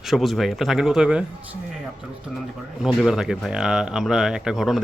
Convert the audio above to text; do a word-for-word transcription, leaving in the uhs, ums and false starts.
সবুজ ভাই, আপনি থাকেন কোথায় ভাই? হচ্ছে আপনার উত্তর নন্দীপাড়া। নন্দীপাড়া থাকে ভাই। আ- আমরা একটা ঘটনা।